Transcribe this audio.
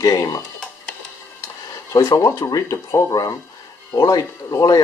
Game. So if I want to read the program, all I